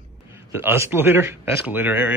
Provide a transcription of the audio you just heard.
The escalator area.